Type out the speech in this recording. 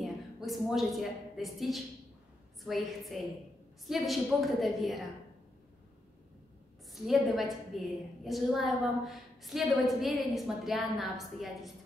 Вы сможете достичь своих целей. Следующий пункт – это вера. Следовать вере. Я желаю вам следовать вере, несмотря на обстоятельства.